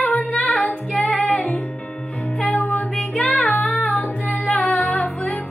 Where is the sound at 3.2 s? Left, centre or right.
Left.